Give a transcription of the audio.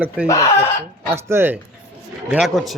আসতে ঘেরা করছে।